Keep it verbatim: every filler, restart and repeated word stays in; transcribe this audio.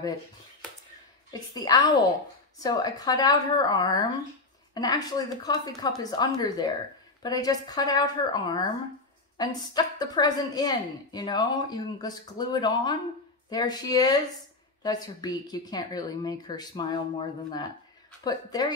It. It's the owl. So I cut out her arm, and actually the coffee cup is under there, but I just cut out her arm and stuck the present in, you know, you can just glue it on. There she is. That's her beak. You can't really make her smile more than that. But there